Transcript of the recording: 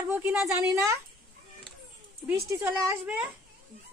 পারবো কিনা জানি না, বৃষ্টি চলে আসবে।